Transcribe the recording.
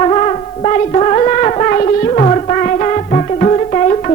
বাড়ি ধলা পাইরি মোর পায়রা তাতে ঘুরকাইছে।